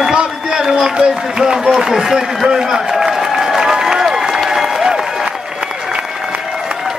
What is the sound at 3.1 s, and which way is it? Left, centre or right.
Applause, centre.